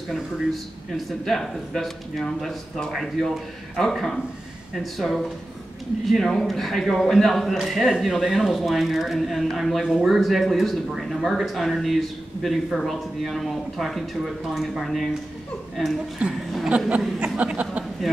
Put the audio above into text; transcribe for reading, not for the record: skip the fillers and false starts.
Going to produce instant death. It's best, you know, that's the ideal outcome. And so, you know, I go, and now the head, you know, the animal's lying there, and I'm like, well, where exactly is the brain? Now Margaret's on her knees, bidding farewell to the animal, talking to it, calling it by name, and, you